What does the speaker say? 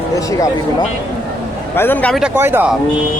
দেশি গাভিগুলো। ভাইজান, গাভিটা কয় দাঁত?